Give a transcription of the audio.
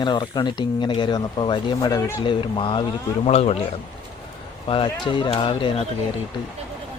ഇങ്ങനെ ഉറക്കണിട്ട് ഇങ്ങനെ കയറി വന്നപ്പോൾ വലിയമ്മയുടെ വീട്ടിലെ ഒരു മാവിൽ കുരുമുളക് വള്ളി കിടന്നു. അപ്പോൾ അത് അച്ഛൻ രാവിലെ അതിനകത്ത് കയറിയിട്ട്.